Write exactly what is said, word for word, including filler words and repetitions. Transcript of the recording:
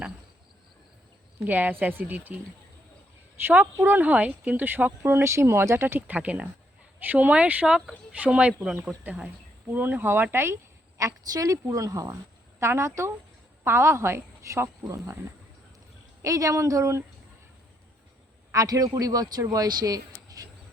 না, gas, acidity. শখ পূরণ হয়, কিন্তু শখ পূরণের সেই মজাটা ঠিক থাকে না। সময়ের শখ সময় পূরণ করতে হয়, পূরণ হওয়াটাই অ্যাকচুয়ালি পূরণ হওয়া, তা না তো পাওয়া হয়, শখ পূরণ হয় না। এই যেমন ধরুন আঠেরো কুড়ি বছর বয়সে।